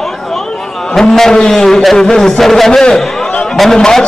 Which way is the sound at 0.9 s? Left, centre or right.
Centre.